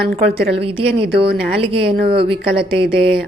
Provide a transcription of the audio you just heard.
ಅಂದ್ಕೊಳ್ತಿರಲ್ವ, ಇದೇನಿದು ನಾಲಿಗೆ ಏನು ವಿಕಲತೆ ಇದೆ.